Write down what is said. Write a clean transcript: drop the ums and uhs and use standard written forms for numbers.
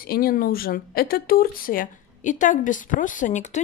И не нужен. Это Турция. И так без спроса никто.